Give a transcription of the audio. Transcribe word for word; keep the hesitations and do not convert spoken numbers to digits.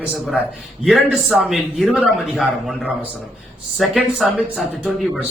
பேச போறார். இரண்டு சாமுவேல் இருபதாம் அதிகாரம் ஒன்றாம் வசனம். Second Samuel chapter twenty.